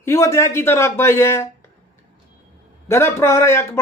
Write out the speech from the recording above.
ಇವತ್ತು ಯಾಕೆ ಈ ಥರ ಆಗ್ತಾ ಇದೆ? ಗದಪ್ರಹಾರ ಯಾಕೆ?